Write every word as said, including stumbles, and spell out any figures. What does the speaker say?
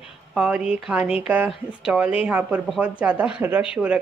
और ये खाने का स्टॉल है, यहाँ पर बहुत ज़्यादा रश हो रखा।